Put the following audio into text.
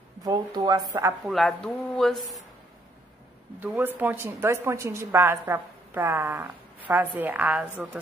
Voltou a pular dois pontinhos de base pra fazer as outras.